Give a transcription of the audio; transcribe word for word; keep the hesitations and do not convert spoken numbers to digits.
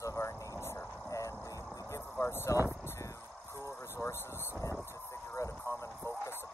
Of our nature, and we, we give of ourselves to pool resources and to figure out a common focus, a